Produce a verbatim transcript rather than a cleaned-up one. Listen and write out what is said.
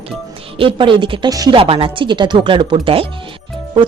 এরপরে এদিকে একটা শিরা বানাচ্ছি, যেটা ধোকলার উপর দেয়।